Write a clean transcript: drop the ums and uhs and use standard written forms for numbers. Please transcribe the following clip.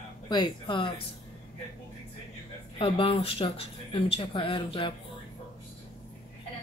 Wait, pause. Her bone structure. Let me check her Adam's apple.